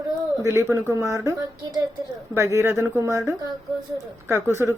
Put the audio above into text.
దిలీపుని కుమారుడు భగీరథుడు. భగీరథుని కుమారుడు కకుసుడు. కకుసుడు.